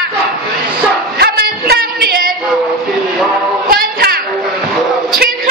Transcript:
他们当年欢场青。